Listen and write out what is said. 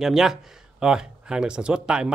Em nhé. Rồi, hàng được sản xuất tại.